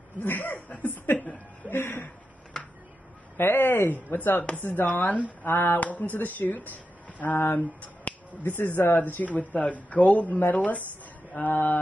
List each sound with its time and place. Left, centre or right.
0.2 s speech: left
1.0 s a sound: left
3.3 s speech: left
7.3 s speech: left
7.8 s speech: left